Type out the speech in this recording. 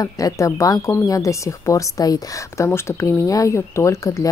Эта банка у меня до сих пор стоит, потому что применяю ее только для